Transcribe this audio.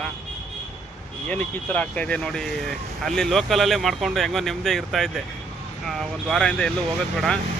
ಏನಕ್ಕೆ ಈ ಥರ ಆಗ್ತಾಯಿದೆ ನೋಡಿ. ಅಲ್ಲಿ ಲೋಕಲಲ್ಲೇ ಮಾಡಿಕೊಂಡು ಹೆಂಗೋ ನೆಮ್ಮದಿ ಇರ್ತಾಯಿದ್ದೆ. ಒಂದು ವಾರದಿಂದ ಎಲ್ಲೂ ಹೋಗೋದು ಬೇಡ.